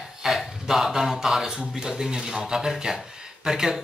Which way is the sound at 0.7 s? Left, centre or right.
Centre.